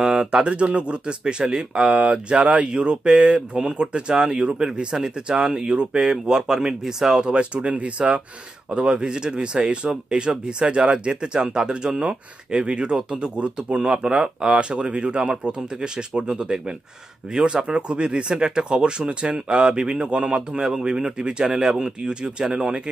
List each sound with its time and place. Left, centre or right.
0.0 s speech: centre